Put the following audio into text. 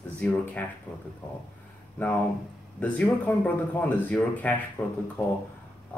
The Zerocash protocol. Now, the Zerocoin protocol and the Zerocash protocol